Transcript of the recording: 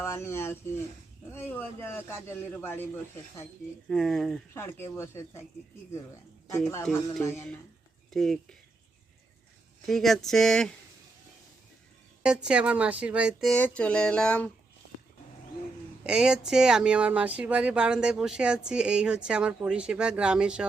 নিয়ে আসি, ওই কাজলের বাড়ি বসে থাকি, হ্যাঁ, সড়কে বসে থাকি, কি করবেন, একলা ভালো লাগে না। ঠিক ঠিক আছে। হচ্ছে আমার মাসির বাড়িতে চলে এলাম। এই হচ্ছে আমি আমার মাসির বাড়ির বারান্দায় বসে আছি। এই হচ্ছে আমার পরিষেবা গ্রামের।